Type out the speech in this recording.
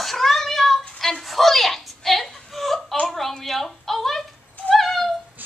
Romeo and Juliet in Oh Romeo, Oh Like Wow.